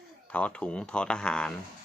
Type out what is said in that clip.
ทอถุงทอทหาร